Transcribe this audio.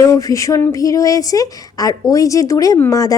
ভীষণ ভিড় হয়েছে। আর ওই যে দূরে মাদার।